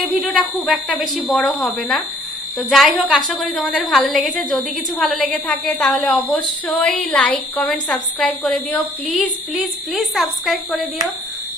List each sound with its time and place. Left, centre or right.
0.1 s a woman's voice: centre
8.5 s a woman's voice: centre
9.1 s a woman's voice: centre